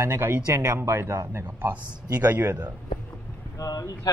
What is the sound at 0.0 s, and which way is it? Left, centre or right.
A man's voice, right.